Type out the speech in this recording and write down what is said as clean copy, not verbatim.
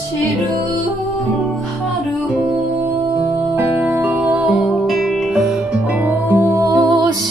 る春を。